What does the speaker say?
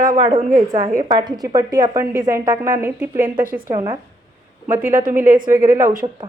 वाढवून घ्यायचा आहे. पाठीची पट्टी आपण डिझाईन टाकणार नाही, ती प्लेन तशीच ठेवणार. मग तिला तुम्ही लेस वगैरे लावू शकता.